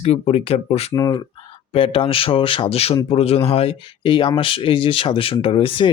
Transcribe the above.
পরীক্ষার প্রশ্ন প্যাটার্ন সহ সাজেশন প্রয়োজন হয়, এই আমার এই যে সাজেশনটা রয়েছে।